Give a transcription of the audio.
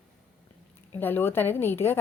ఇలా లోతు అనేది నీట్గా.